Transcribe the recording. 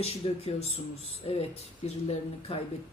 Döküyorsunuz. Evet, birilerini kaybettim.